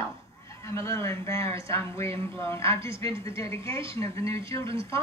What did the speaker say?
I'm a little embarrassed. I'm windblown. I've just been to the dedication of the new children's park.